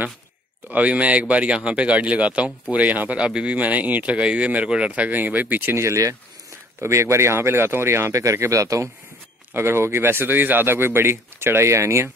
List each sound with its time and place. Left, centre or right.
0.7 s speech: centre
5.8 s speech: right
9.5 s speech: right